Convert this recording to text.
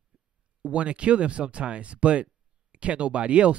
want to kill them sometimes, but can't nobody else.